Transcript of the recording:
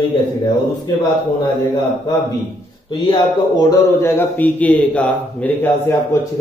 Acid है, और उसके बाद कौन आ जाएगा आपका बी। तो ये आपका ऑर्डर हो जाएगा पीकेए का। मेरे ख्याल से आपको अच्छी।